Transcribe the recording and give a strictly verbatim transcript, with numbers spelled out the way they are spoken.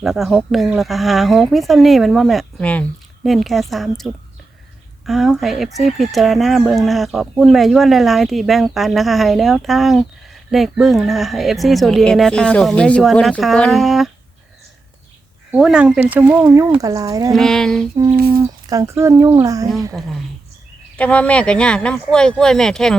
แล้วก็หกหนึ่งแล้วก็ห้าหกมีซ้ำนี่แมันว่าแม่ แม่น เน้นแค่สามจุด เอาให้ FC พิจารณาเบิ่งนะคะ ขอบคุณแม่ย้วนหลายๆที่แบ่งปันนะคะ ให้แนวทางเลขบึ้งนะคะให้ FC โชคดีแนวทางของแม่ยวนนะคะ โอ้นางเป็นชั่วโมงยุ่งกับหลายได้เนาะ แม่น อืมกลางคืนยุ่งหลาย ยุ่งก็ได้ แต่ว่าแม่ก็ยากน้ำข้วยข้วยแม่แท่ง